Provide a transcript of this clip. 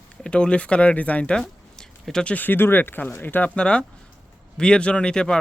এটা অলিভ কালারের ডিজাইনটা, এটা হচ্ছে সিঁদুর রেড কালার। এটা আপনারা বিয়ের জন্য নিতে পারবেন।